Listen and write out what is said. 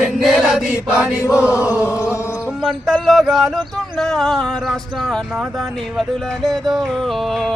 వెన్నెల దీపానివో. మంటల్లో గాలుతున్న రాష్ట్ర నాదాన్ని వదులలేదో.